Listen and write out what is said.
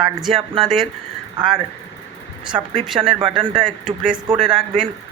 লাগছে আপনাদের। আর সাবস্ক্রিপশানের বাটনটা একটু প্রেস করে রাখবেন।